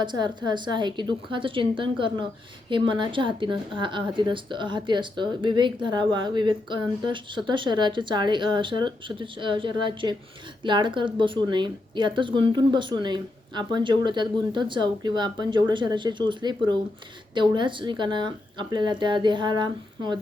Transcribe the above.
अर्थ असा आहे की दुःखाचं चिंतन करणं हे मनाच्या हाती असतं. विवेक धरावा. विवेक नंतर सतत शरीराचे चाळे, शरीराचे लाड करत बसू नये, यातच गुंतून बसू नये. आपण जेवढं त्यात गुंतत जाऊ किंवा आपण जेवढं शरीराचे चोचले पुरवू, तेवढ्याच ठिकाणं आपल्याला त्या देहाला.